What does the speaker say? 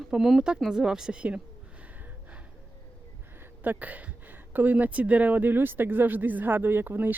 По-моєму, так називався фільм. Так, коли на ці дерева дивлюсь, так завжди згадую, як вони.